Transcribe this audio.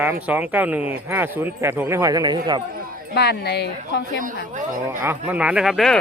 32915086ในหอยทางไหนครับ บ้านในคลองเข้มค่ะ อ๋อเอามันหมานนะครับเด้อ